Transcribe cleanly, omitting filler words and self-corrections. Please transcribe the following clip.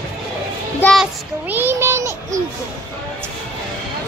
The Screaming Eagle.